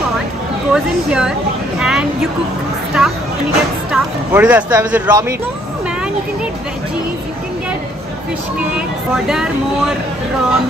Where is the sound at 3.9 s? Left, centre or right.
Centre.